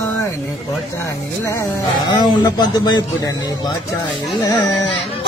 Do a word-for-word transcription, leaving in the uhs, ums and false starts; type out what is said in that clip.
நீ போச்சா இல்ல. உன்னை பார்த்து பயப்பட நீ பாச்சா இல்ல.